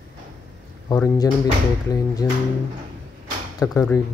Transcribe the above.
और इंजन भी देख लें, इंजन तकरीबन।